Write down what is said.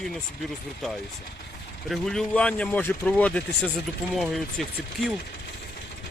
Собі розвертаюся. Регулювання може проводитися за допомогою цих ціпків.